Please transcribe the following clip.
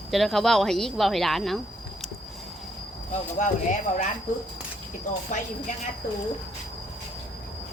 จะได้เขาเว้าให้อีกเว้าให้หลานเนาะ เว้าก็เว้าแหล้วเว้าร้านปึ๊บติดออกไปอยู่ยังอัดตู